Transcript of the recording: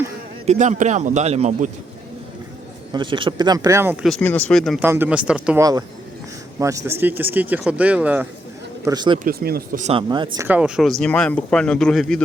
Підемо прямо далі, мабуть. До речі, якщо підемо прямо, плюс-мінус вийдемо там, де ми стартували. Бачите, скільки ходили, прийшли плюс-мінус то саме. А цікаво, що знімаємо буквально друге відео.